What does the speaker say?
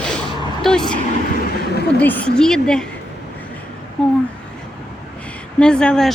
Хтось кудись їде. О, незалежно.